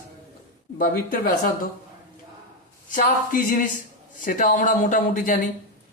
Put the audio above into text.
বা বৃত্তের ব্যাসার্ধ। চাপ কি জিনিস সেটা আমরা মোটামুটি জানি।